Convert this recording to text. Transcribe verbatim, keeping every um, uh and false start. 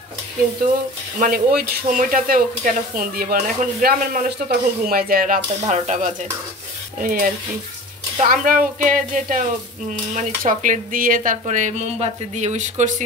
কিন্তু মানে ওই সময়টাতে ওকে কেন ফোন দিয়ে বলে না? এখন গ্রামের মানুষ তো তখন ঘুমায় যায় রাতের বারোটা বাজে, এই আর কি। তো আমরা ওকে যেটা মানে চকলেট দিয়ে তারপরে মোমবাতি দিয়ে উইশ করছি।